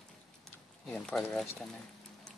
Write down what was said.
You can pour the rest in there.